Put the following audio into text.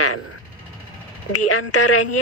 Di antaranya.